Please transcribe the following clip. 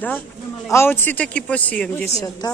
Да? А оці такі по 70, так?